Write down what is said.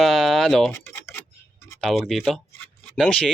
Ano, tawag dito, ng shade.